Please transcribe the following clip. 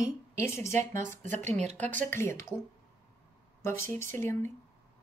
Если взять нас за пример, как за клетку во всей Вселенной,